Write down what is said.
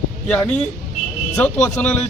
यांनी जत वाचनालय.